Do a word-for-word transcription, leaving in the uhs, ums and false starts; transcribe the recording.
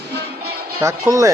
রাগ করলে?